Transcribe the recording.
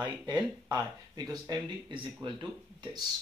ILI, because MD is equal to this.